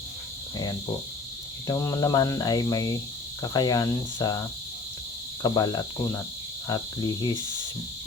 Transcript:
Ayan po. Ito naman ay may kakayahan sa kabal at kunat at lihis.